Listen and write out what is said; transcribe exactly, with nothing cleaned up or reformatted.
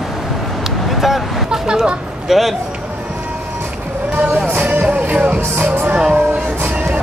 Good time. Go ahead. No.